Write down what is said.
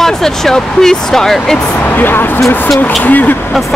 Watch that show, please start. It's You have to, it's so cute. A